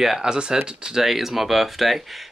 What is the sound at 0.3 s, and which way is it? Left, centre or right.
Speech, centre.